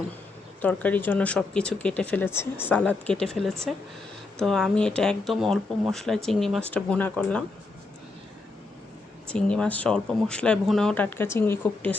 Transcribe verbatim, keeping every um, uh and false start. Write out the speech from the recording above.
তরকারির জন্য সব কিছু কেটে ফেলেছে, সালাদ কেটে ফেলেছে। তো আমি এটা একদম অল্প মশলায় চিংড়ি মাছটা ভুনা করলাম। চিংড়ি মাছটা অল্প মশলায় ভুনাও টাটকা চিংড়ি খুব টেস্ট।